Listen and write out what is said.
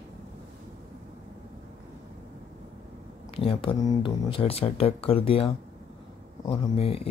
यहाँ पर दोनों साइड से अटैक कर दिया और हमें।